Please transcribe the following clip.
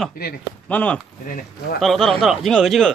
Ini nih. Mano, mano? Ini nih. Taruh, taruh, taruh. Jingga, jingga.